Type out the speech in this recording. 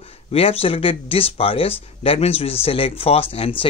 We have selected this part, yes, that means we select first and second.